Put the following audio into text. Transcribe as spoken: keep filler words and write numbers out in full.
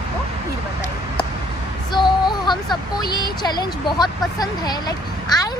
आपको फिर बताएगी। सो, हम सबको ये चैलेंज बहुत पसंद है। Like I.